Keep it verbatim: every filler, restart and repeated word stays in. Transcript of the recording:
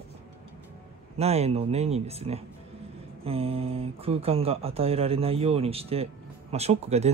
苗の根にですね、えー、空間が与えられないようにして、まあ、ショックが出